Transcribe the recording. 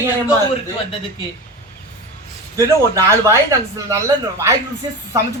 எங்க ஊருக்கு வந்ததுக்கு. தினம் ஒரு 4 வாய் நாங்க நல்ல வாய் ருசியா சமைச்சு.